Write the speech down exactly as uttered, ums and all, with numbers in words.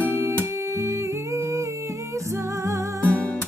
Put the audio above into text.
Jesus.